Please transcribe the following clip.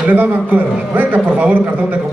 Le daban cuerda. Venga, por favor, cartón de.